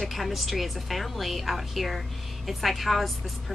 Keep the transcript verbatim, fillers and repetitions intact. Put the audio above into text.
A chemistry as a family out here. It's like, how is this person?